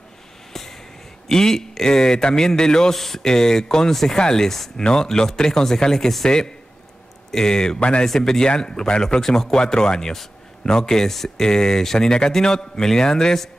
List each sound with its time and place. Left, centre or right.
0.5 s vehicle: centre
1.3 s speech: centre